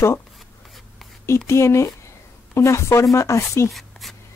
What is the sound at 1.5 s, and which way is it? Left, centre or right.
Speech, left.